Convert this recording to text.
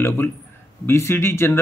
Available. BCD general.